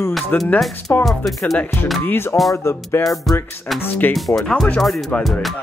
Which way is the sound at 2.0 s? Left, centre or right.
Left.